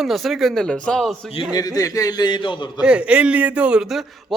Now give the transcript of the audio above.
Ondan sonra gönderirler. Sağ olsun. 27 değil de 57 olurdu. Evet, 57 olurdu.